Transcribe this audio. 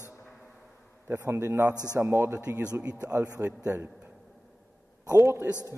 Der von den Nazis ermordete Jesuit Alfred Delp. Rot ist